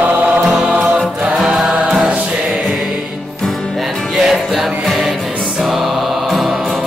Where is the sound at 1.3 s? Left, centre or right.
Centre.